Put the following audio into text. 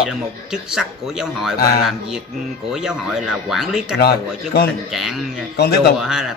Là một chức sắc của giáo hội và làm việc của giáo hội là quản lý các chùa, chứ tình trạng chùa hay là.